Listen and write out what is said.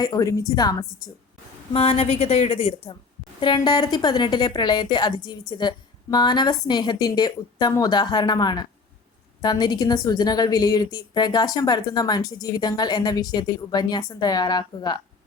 ഒരുമിച്ച് താമസിച്ചു. മാനവികതയുടെ തീർത്ഥം. 2018-ലെ പ്രളയത്തെ അതിജീവിച്ചത് മാനവസ്നേഹത്തിന്റെ ഉത്തമോദാഹരണമാണ്. തന്നിരിക്കുന്ന സൂചനകൾ വിലയിരുത്തി പ്രകാശം പരത്തുന്ന മനുഷ്യജീവിതങ്ങൾ എന്ന വിഷയത്തിൽ ഉപന്യാസം തയ്യാറാക്കുക.